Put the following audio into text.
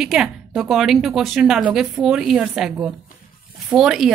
ठीक है, तो according to question डालोगे 4 years ago, 4 year.